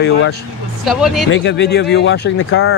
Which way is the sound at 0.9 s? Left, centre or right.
Centre.